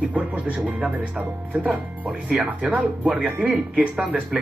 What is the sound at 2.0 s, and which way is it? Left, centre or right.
Speech, centre.